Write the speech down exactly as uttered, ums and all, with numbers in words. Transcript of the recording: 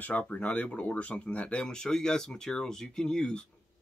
Shop or you're not able to order something that day, I'm gonna show you guys some materials you can use.